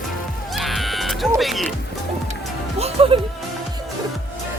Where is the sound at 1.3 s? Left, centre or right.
Centre.